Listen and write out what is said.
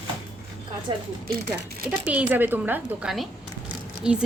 কাঁচার গুড়, এটা পেয়ে যাবে তোমরা দোকানে ইজি।